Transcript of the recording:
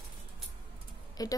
এটা।